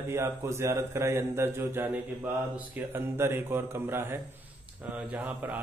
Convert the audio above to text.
अभी आपको ज़ियारत कराई। अंदर जो जाने के बाद उसके अंदर एक और कमरा है जहाँ पर।